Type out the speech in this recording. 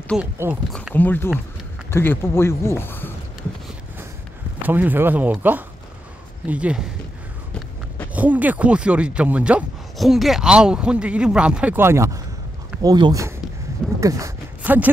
또 건물도 되게 예뻐 보이고. 점심 저기 가서 먹을까? 이게 홍게 코스 요리 전문점? 홍게? 아우, 혼자 1인분 안 팔 거 아니야. 여기 그러니까 산책.